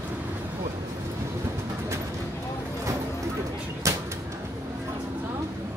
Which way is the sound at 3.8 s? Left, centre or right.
Right.